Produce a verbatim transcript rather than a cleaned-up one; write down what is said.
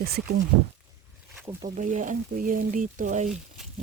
Kasi kung kung pabayaan ko yan dito ay.